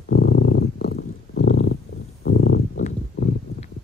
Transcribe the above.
(no speech)